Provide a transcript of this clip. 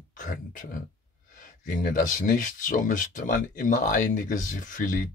Könnte. Ginge das nicht, so müsste man immer einige Syphiliden.